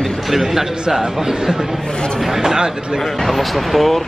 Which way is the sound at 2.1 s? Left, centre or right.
Centre.